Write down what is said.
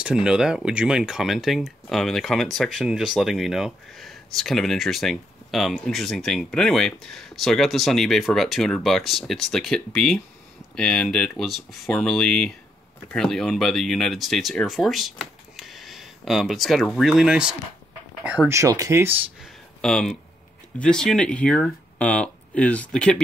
To know that, would you mind commenting in the comment section, just letting me know? It's kind of an interesting thing. But anyway, so I got this on eBay for about 200 bucks. It's the KitB, and it was formerly apparently owned by the United States Air Force. But it's got a really nice hard shell case. This unit here is the KitB.